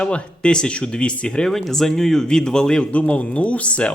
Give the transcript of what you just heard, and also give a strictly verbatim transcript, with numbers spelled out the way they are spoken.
тисячу двісті гривень за нього відвалив, думав, ну все.